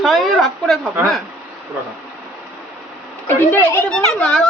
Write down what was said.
সবাই মিলে ভাগ করে খাবো। হ্যাঁ, এই তিনটে রেখে দেবো মা।